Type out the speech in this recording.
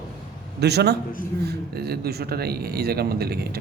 200 না? এই যে 200টার এই জায়গার মধ্যে লিখে এটা।